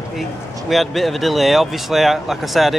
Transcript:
We had a bit of a delay, obviously. Like I said, I